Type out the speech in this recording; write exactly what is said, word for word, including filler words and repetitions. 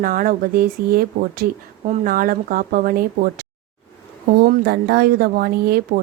ஞான உபதேசியே போற்றி. ஓம் ஞாலம் காப்பவனே போற்றி. ஓம் தண்டாயுதபாணியே போற்றி.